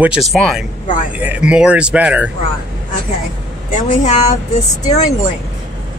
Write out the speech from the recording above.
Which is fine. Right. More is better. Right. Okay. Then we have the steering link.